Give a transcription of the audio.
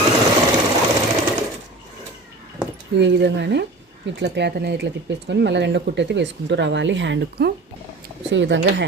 ఇదే విధంగానే ఇట్లా క్లాత్ అనేది ఇట్లా తిప్పేసుకొని మళ్ళీ రెండో కుట్టు అయితే వేసుకుంటూ రావాలి హ్యాండ్కు. సో ఈ విధంగా.